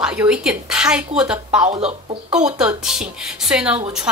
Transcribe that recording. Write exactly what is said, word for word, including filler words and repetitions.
有一点太过的薄了，不够的挺，所以呢，我穿。